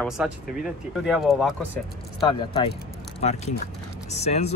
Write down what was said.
Evo sad ćete vidjeti. Ljudi, evo ovako se stavlja taj parking senzor.